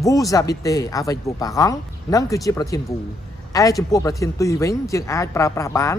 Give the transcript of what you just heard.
Vous habitez avec vos parents នឹងគឺជាប្រធាន vous។ ឯចំពោះប្រធាន tu វិញយើងអាចប្រើប្រាស់បាន។